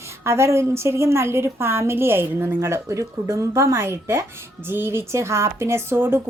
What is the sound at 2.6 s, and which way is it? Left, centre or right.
A woman's voice, right.